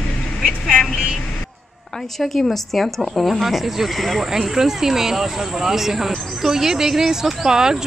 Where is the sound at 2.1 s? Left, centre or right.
Centre.